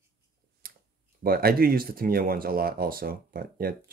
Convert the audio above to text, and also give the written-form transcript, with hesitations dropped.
But I do use the Tamiya ones a lot also. But yeah,